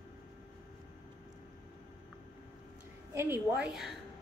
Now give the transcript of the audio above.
Anyway.